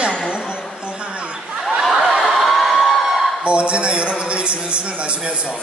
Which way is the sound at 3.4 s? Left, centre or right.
Right.